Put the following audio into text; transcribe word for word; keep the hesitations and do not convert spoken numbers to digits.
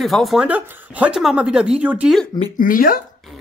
T V-Freunde, heute machen wir wieder Videodeal mit mir.